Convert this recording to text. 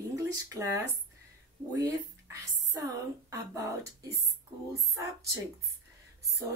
English class with a song about school subjects. So.